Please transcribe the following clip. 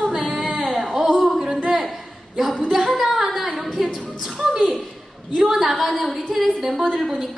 처음에 그런데 야, 무대 하나하나 이렇게 촘촘히 이뤄나가는 우리 TNX 멤버들을 보니까.